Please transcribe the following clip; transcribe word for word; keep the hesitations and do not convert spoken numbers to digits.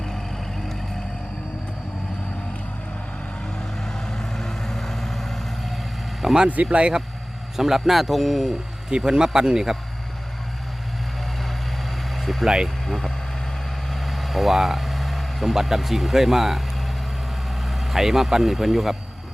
ประมาณสิบไร่ครับสำหรับหน้าธงที่เพิ่นมาปั่นนี่ครับ สิบไร่นะครับ เพราะว่า สมบัติดำสิ่งเคยมา ไถมาปั่นนี่เพิ่นอยู่ครับ